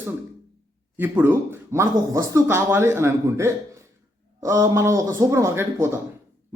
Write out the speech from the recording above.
ఇప్పుడు మనకు ఒక వస్తువు కావాలి అని అనుకుంటే మనం ఒక సూపర్ మార్కెట్కి పోతాం.